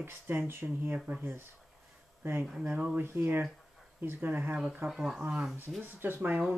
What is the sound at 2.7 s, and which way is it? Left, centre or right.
Speech, centre.